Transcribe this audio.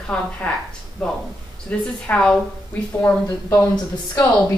Compact bone. So this is how we form the bones of the skull.